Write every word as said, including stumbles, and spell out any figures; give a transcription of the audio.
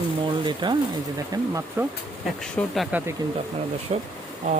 Mould এটা। এই যে দেখেন, মাত্র একশো টাকাতে কিন্তু আপনারা দর্শক।